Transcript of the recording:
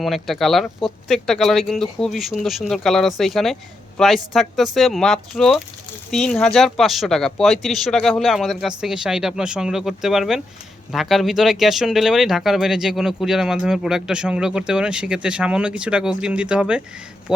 এমন একটা কালার, প্রত্যেকটা কালারে কিন্তু খুবই সুন্দর সুন্দর কালার আছে এখানে। প্রাইস থাকতেছে মাত্র 3500 টাকা। 3500 টাকা হলে আমাদের কাছ থেকে শাড়িটা আপনার সংগ্রহ করতে পারবেন। ঢাকার ভিতরে cash on delivery, ঢাকার বাইরে যে কোনো কুরিয়ারের মাধ্যমে প্রোডাক্টটা সংগ্রহ করতে পারবেন। সেক্ষেত্রে সামান্য কিছু টাকা অগ্রিম দিতে হবে।